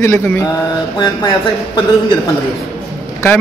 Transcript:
दिले तुम्ही? पुण्यात माझ्या 15 दिवस गेले, 15 दिवस. काय?